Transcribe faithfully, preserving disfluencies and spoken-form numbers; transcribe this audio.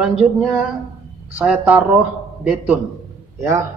Selanjutnya saya taruh detune ya.